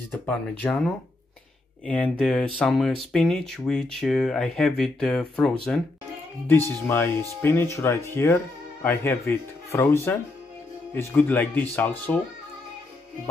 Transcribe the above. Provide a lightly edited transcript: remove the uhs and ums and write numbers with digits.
Is the Parmigiano and some spinach, which I have it frozen. This is my spinach right here. I have it frozen. It's good like this also.